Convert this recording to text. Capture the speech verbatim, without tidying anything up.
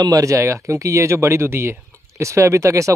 मर जाएगा, क्योंकि ये जो बड़ी दूधी है इस पर अभी तक ऐसा।